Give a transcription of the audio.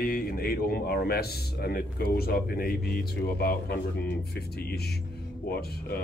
In 8 ohm RMS, and it goes up in AB to about 150-ish watt.